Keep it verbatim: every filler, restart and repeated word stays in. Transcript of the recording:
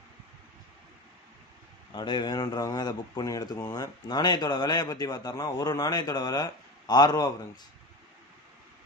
அப்படியே வேணுன்றவங்க அதை புக் பண்ணி எடுத்துக்கோங்க. நாணயத்தோட விலையை பற்றி பார்த்தாருன்னா ஒரு நாணயத்தோட விலை ஆறு ரூபா ஃப்ரெண்ட்ஸ்.